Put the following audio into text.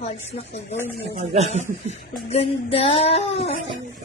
Halos nakagown mo. Ang ganda!